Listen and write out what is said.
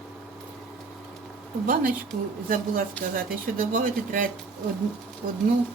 У баночку забула сказати, що додати треба одну.